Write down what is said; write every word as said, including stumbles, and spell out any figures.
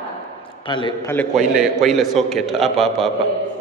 Pale pale kwa ile kwa ile socket hapa hapa hapa.